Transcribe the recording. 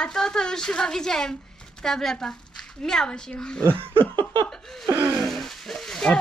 A to już chyba wiedziałem, ta wlepa. Miałeś ją. A